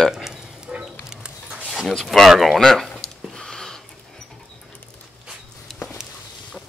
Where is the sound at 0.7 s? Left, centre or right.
Right.